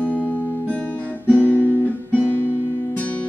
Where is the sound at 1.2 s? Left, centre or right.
Left.